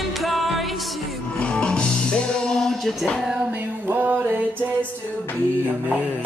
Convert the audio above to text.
Baby, won't you tell me what it takes to be a man?